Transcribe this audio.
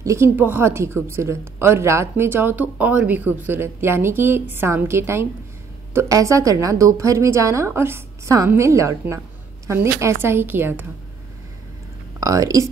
लेकिन बहुत ही खूबसूरत। और रात में जाओ तो और भी खूबसूरत, यानी कि शाम के टाइम। तो ऐसा करना, दोपहर में जाना और शाम में लौटना। हमने ऐसा ही किया था। और इस